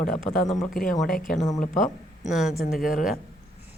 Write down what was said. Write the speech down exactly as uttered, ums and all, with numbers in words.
അപ്പോൾ അതാ നമ്മൾ കിരിയങ്കോടേക്കാണ് നമ്മളിപ്പോൾ ചെന്ന് കയറുക.